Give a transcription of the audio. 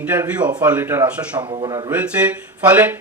Interview, offer letter আসার সম্ভাবনা রয়েছে। ফলে